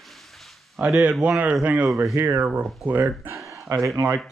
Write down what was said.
I did one other thing over here real quick. I didn't like